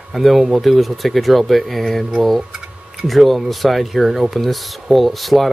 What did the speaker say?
And then what we'll do is we'll take a drill bit and we'll drill on the side here and open this whole slot.